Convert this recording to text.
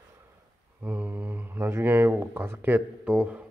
나중에 가스켓도.